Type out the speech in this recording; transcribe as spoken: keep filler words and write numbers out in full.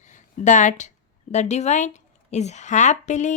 That the divine is happily.